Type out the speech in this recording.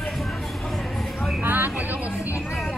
Ah, con los ositos.